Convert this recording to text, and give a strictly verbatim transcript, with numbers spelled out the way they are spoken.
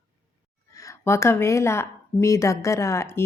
ఒకవేళ మీ దగ్గర ఈ